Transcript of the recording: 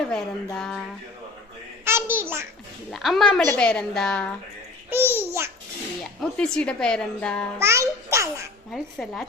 പേരെന്താ? അഖില. അമ്മാമ്മയുടെ പേരെന്താ? മുത്തശ്ശിയുടെ പേരെന്താ? വത്സല.